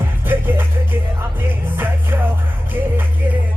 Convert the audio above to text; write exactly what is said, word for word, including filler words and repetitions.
Pick it, pick it, I'm the psycho. Get it, get it.